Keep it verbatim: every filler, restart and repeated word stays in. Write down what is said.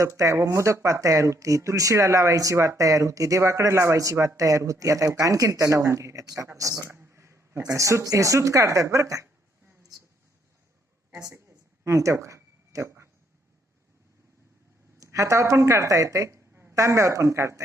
तयार मोदक वात तयार होती, तुळशीला लावायची वात तयार होती, देवाकडे लावायची वात तयार होती. आता आणखीन त्या लावून घ्यायच्यात कापूस बघा. हो का, सूत, हे सूत काढतात बरं का. असं घ्यायचं. हं, तेव का तेव का हातावर पण काढता येते, तांब्यावर पण काढता.